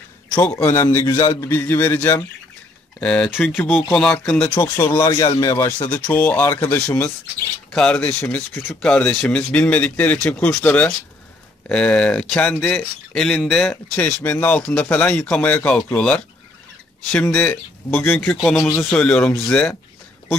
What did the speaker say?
Çok önemli, güzel bir bilgi vereceğim. Çünkü bu konu hakkında çok sorular gelmeye başladı. Çoğu arkadaşımız, kardeşimiz, küçük kardeşimiz bilmedikleri için kuşları kendi elinde çeşmenin altında falan yıkamaya kalkıyorlar. Şimdi bugünkü konumuzu söylüyorum size.